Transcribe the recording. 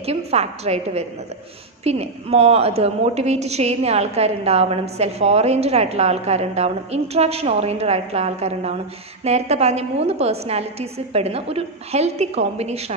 ഫാക്ടറായിട്ട് വരുന്നത്. പിന്നെ അത് മോട്ടിവേറ്റ് ചെയ്യുന്ന ആൾക്കാരുണ്ടാവണം, സെൽഫ് ഓറിയൻറ്റഡ് ആയിട്ടുള്ള ആൾക്കാരുണ്ടാവണം, ഇൻട്രാക്ഷൻ ഓറിയൻറ്റഡ് ആയിട്ടുള്ള ആൾക്കാരുണ്ടാവണം. നേരത്തെ പറഞ്ഞ മൂന്ന് പേഴ്സണാലിറ്റീസിൽ പെടുന്ന ഒരു ഹെൽത്തി കോമ്പിനേഷൻ.